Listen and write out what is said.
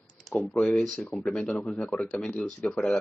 Compruebe si el complemento no funciona correctamente en un sitio fuera de la